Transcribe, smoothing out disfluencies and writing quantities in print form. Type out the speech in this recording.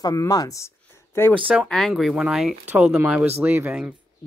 For months. They were so angry when I told them I was leaving.